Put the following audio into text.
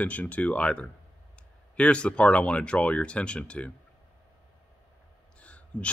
Attention to either. Here's the part I want to draw your attention to.